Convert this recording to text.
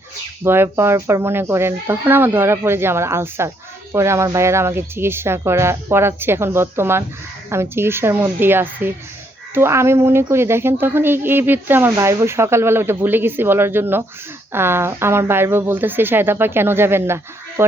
ভয় পাওয়ার পর মনে করেন তখন আমার ধরা পড়ে যে আমার আলসার। পরে আমার ভাইয়ারা আমাকে চিকিৎসা করাচ্ছে, এখন বর্তমান আমি চিকিৎসার মধ্যেই আছি। তো আমি মনে করি দেখেন তখন এই বৃত্তে আমার ভাইয়ের বউ সকালবেলা ওটা ভুলে গেছি বলার জন্য, আমার ভাইয়ের বউ বলতেছে শাহেদা আপা কেন যাবেন না? পরে।